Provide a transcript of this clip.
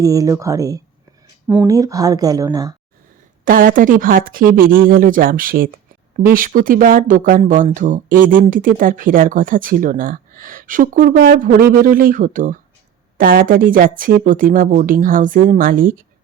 এলো ঘরে। মনের ভার গেল না। তাড়াতাড়ি ভাত খেয়ে বেরিয়ে গেল জামশেদ। বৃহস্পতিবার দোকান বন্ধ, এই দিনটিতে তার ফেরার কথা ছিল না। শুক্রবার ভোরে বেরোলেই হতো। তাড়াতাড়ি যাচ্ছে প্রতিমা বোর্ডিং হাউসের মালিক।